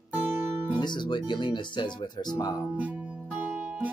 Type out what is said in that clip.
And this is what Yelena says with her smile.